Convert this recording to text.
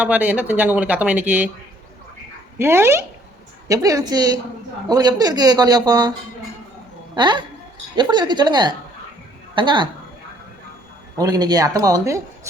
சாப்பாடு என்ன செஞ்சாங்க உங்களுக்கு அத்தம்மா இன்னைக்கு? ஏய், எப்படி இருந்துச்சு உங்களுக்கு? எப்படி இருக்கு கோழியாப்பம்? ஆ, எப்படி இருக்கு சொல்லுங்க தங்கா. உங்களுக்கு இன்னைக்கு அத்தம்மா வந்து.